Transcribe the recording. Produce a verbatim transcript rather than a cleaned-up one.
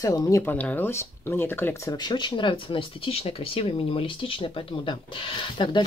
Целом мне понравилось. Мне эта коллекция вообще очень нравится. Она эстетичная, красивая, минималистичная, поэтому да. Так, дальше.